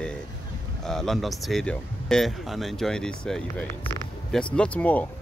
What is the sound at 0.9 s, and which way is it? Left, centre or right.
Speech, centre.